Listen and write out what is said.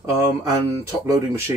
And top loading machine.